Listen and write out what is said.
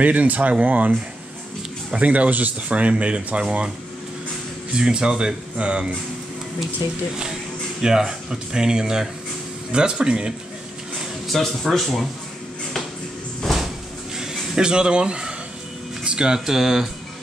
Made in Taiwan. I think that was just the frame made in Taiwan. Because you can tell they retaped it. Yeah, put the painting in there. But that's pretty neat. So that's the first one. Here's another one. It's got